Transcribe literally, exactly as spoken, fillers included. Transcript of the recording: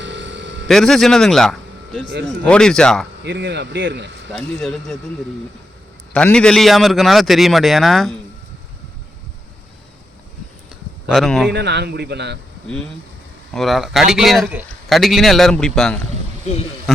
பெருசா சின்னதுங்களா? ஓடிருச்சா? இருங்க இருங்க, அப்படியே இருங்க. தண்ணி தெளிஞ்சதும் தெரியும். தண்ணி தெளியாமல் இருக்கனால தெரிய மாட்டேன். ஏன்னா பாருங்க. இல்லைன்னா நானும் பிடிப்பேண்ணா. ம். ஒரு ஆள் கடிக்கலினா கடிக்கலினா எல்லாரும் பிடிப்பாங்க.